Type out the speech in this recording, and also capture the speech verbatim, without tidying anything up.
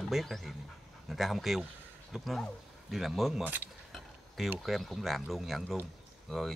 Biết thì người ta không kêu, lúc nó đi làm mướn mà kêu cái em cũng làm luôn, nhận luôn rồi.